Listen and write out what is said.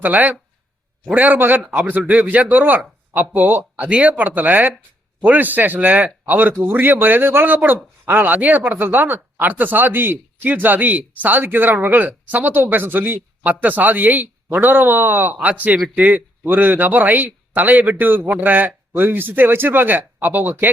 உடையார் மகன் அப்படின்னு சொல்லிட்டு விஜயகாந்த் வருவார். அப்போ அதே படத்துல போலீஸ் ஸ்டேஷன்ல அவருக்கு உரிய மரியாதை வழங்கப்படும். ஆனால் அதே படத்தில் தான் அடுத்த சாதி, கீழ் சாதி, சாதிக்கு எதிரானவர்கள் சமத்துவம் பேச சொல்லி மற்ற சாதியை மனோரமா ஆட்சியை விட்டு ஒரு நபரை தலையை வெட்டு போன்ற ஒரு விஷயத்தை வச்சிருப்பாங்க. அப்ப அவங்க.